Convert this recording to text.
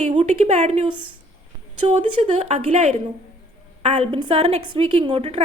ദേവൂട്ടിക്ക് bad news? ചോദിച്ചത് അഖിലായിരുന്നു. Albin sir next week ഇങ്ങോട്ട്.